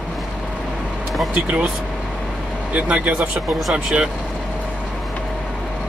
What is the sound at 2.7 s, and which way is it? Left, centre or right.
Speech, right.